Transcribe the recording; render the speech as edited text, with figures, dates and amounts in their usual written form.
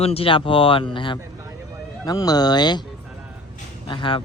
นุ่นธิดาพรนะครับ น้องเหมย นะครับ